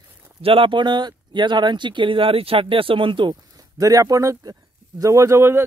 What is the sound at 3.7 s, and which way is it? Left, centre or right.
Speech, right.